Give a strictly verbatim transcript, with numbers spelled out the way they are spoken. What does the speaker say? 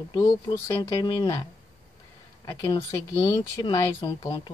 Duplo sem terminar. Aqui no seguinte, mais um ponto.